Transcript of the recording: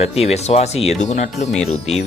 ప్రతి విశ్వాసి ఎదుగునట్లు మీరు.